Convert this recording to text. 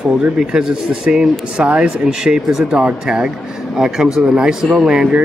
Folder because it's the same size and shape as a dog tag. Comes with a nice little lanyard.